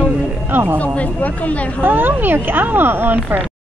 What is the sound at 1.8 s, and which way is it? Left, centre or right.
Speech, right.